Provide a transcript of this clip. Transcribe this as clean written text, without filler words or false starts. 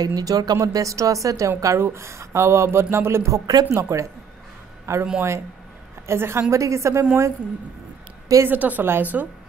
নিজৰ কামত ব্যস্ত আছে, তেওঁ কাৰো বদনামলৈ ভ্ৰূক্ষেপ নকৰে। আৰু মই এজ এ সাংবাদিক হিচাপে মই পেজ এটা চলাই আছোঁ।